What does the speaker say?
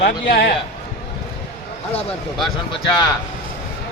1250.